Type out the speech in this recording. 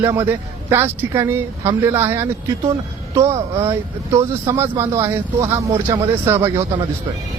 जिल्ह्यामध्ये त्याच ठिकाणी थांबलेला आहे आणि तिथून तो जो समाज बांधव आहे तो हा मोर्चामध्ये सहभागी होताना दिसतोय.